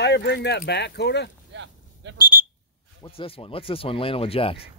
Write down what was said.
I bring that back, Coda? Yeah. What's this one? What's this one landing with Jax?